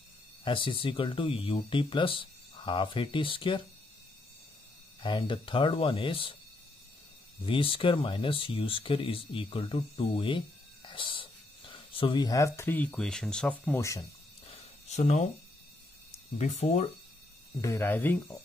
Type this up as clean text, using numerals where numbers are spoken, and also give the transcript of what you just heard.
S is equal to ut plus half at square, and the third one is v square minus u square is equal to 2as. So we have three equations of motion. So now before deriving